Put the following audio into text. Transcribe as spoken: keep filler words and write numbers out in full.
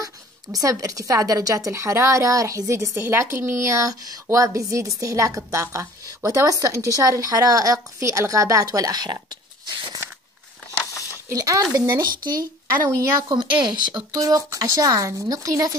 بسبب ارتفاع درجات الحرارة، رح يزيد استهلاك المياه وبيزيد استهلاك الطاقة، وتوسع انتشار الحرائق في الغابات والأحراج. الآن بدنا نحكي أنا وياكم إيش الطرق عشان نقي نفسنا.